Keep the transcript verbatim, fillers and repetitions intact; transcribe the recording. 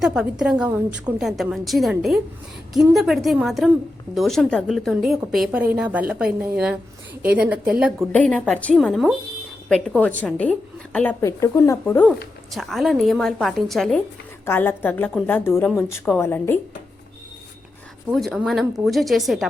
పవిత్రంగా ఉంచుకుంటే అంత మంచిదండి. కింద పెడితే మాత్రం దోషం తగులుతుంది. ఒక పేపర్ అయినా బల్లపైన అయినా ఏదైనా తెల్ల గుడ్డైనా పరిచి మనము పెట్టుకోవచ్చండి. అలా పెట్టుకున్నప్పుడు చాలా నియమాలు పాటించాలి. కాళ్ళకు తగలకుండా దూరం ఉంచుకోవాలండి. పూజ మనం పూజ చేసేటప్పుడు.